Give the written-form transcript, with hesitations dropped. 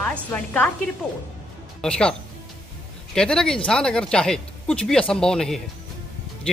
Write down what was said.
स्वर्णकार की रिपोर्ट। नमस्कार। कहते हैं ना कि इंसान अगर चाहे तो कुछ भी असंभव नहीं है। जी।